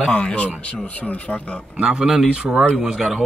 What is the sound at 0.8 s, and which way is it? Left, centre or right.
Speech, left.